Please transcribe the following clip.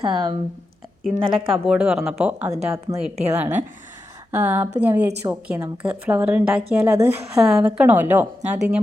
ഇന്നലെ കബോർഡ് തുറന്നപ്പോൾ അതിന്റെ അകത്തുനിന്ന് കിട്ടിയതാണ്. അപ്പോൾ ഞാൻ വിചാരിച്ചു ഓക്കെ, നമുക്ക് ഫ്ലവർ ഉണ്ടാക്കിയാൽ അത് വെക്കണമല്ലോ. ആദ്യം ഞാൻ